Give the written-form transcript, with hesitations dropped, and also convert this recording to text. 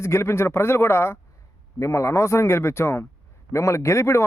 గెలిపించిన ప్రజలు కూడా మిమ్మల్ని అనవసరం గెలిపించాం, మిమ్మల్ని గెలిపడం.